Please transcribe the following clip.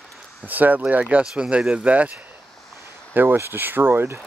And sadly, I guess when they did that, it was destroyed.